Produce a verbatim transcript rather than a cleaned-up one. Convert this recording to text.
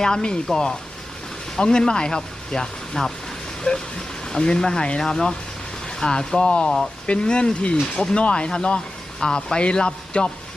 อามี่ก็ เอาเงินมาให้ครับเดี๋ยวนะครับ เอาเงินมาให้นะครับเนาะ อ่าก็เป็นเงินที่กบน้อยนะครับเนาะอ่าไปรับจ็อบ